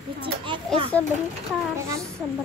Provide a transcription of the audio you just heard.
Sebentar.